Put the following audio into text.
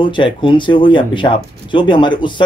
चाहे खून से हो या पेशाब, जो भी हमारे।